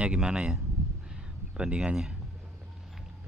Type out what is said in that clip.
Gimana ya bandingannya?